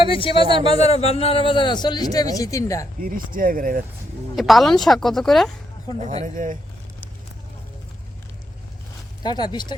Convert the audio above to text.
বেশি বাজার বাজারে বান্নারা বাজারে 40 টাকা বেশি তিনটা। 30 টাকা করে যাচ্ছে। এই পালং শাক কত করে? 15 টাকা। টাটা 20 টাকা।